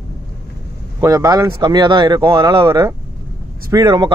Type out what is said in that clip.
கொஞ்சம் பேலன்ஸ் கம்மியாக தான் இருக்கும். அதனால் அவர் ஸ்பீடை ரொம்ப